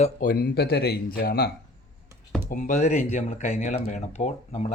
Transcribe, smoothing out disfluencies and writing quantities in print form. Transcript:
9.5 ഇഞ്ചാണ്. 9.5 ഇഞ്ച് നമ്മൾ കൈനീളം വേണപ്പോൾ നമ്മൾ.